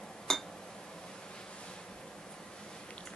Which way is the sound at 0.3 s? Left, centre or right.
Centre.